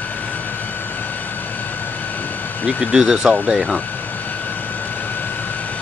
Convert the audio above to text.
You could do this all day, huh?